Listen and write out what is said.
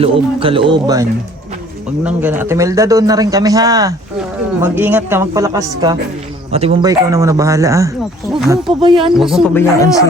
Loob, kalooban. Huwag nang gano'n. Ate Melda, doon na rin kami ha. Mag-ingat ka, magpalakas ka. Ate Bombay, ikaw na muna bahala ah. Huwag mong pabayaan. Huwag mo pabayaan si